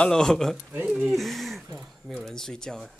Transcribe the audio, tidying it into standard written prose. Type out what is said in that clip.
Hello。哎，你哇，没有人睡觉啊。